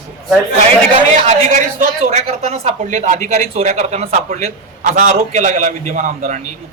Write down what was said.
काही ठिकाणी अधिकारी सुद्धा चोऱ्या करताना सापडलेत, अधिकारी चोऱ्या करताना सापडलेत असा आरोप केला गेला विद्यमान आमदारांनी.